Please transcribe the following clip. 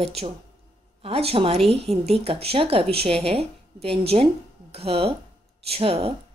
बच्चों, आज हमारी हिंदी कक्षा का विषय है व्यंजन घ, छ।